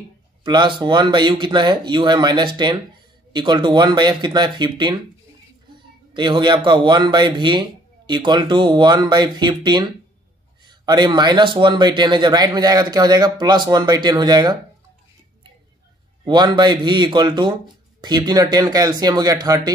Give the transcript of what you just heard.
Plus 1 by u कितना है, u है -10 equal to 1 by f कितना है 15। तो ये हो गया आपका 1 by v equal to 1 by 15 और ये -1 बाई 10 है, जब राइट में जाएगा तो क्या हो जाएगा, प्लस 1 बाई 10 हो जाएगा। 1 by v equal to 15 और 10 का एलसीएम हो गया 30।